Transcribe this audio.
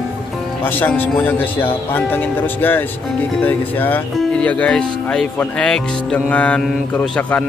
Pasang semuanya guys ya. Pantengin terus guys IG kita ya guys ya. Ini dia guys, iPhone X dengan kerusakan.